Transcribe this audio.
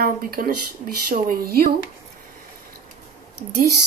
I'll be gonna be showing you this.